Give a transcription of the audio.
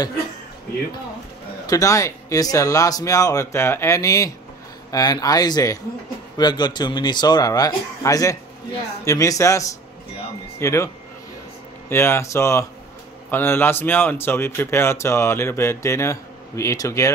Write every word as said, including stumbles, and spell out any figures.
You? Tonight is the last meal with uh, Annie and Isaac. We'll go to Minnesota, right? Isaac? Yeah. You miss us? Yeah, I miss You do? Yes. Yeah, so on the last meal, and so we prepared a little bit dinner. We eat together.